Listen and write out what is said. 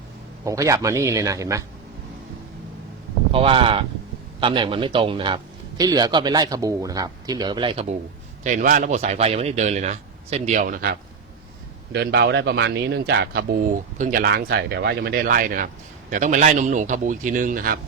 ผมขยับมานี่เลยนะเห็นไหม เพราะว่า ตำแหน่งมันไม่ตรงนะครับ ที่เหลือก็ไปไล่คาบูนะครับ ที่เหลือก็ไปไล่คาบู จะเห็นว่าระบบสายไฟยังไม่ได้เดินเลยนะ เส้นเดียวนะครับ เดินเบาได้ประมาณนี้เนื่องจากคาบูเพิ่งจะล้างใส่แต่ว่ายังไม่ได้ไล่นะครับ เดี๋ยวต้องไปไล่นมหนูคาบูอีกทีนึงนะครับ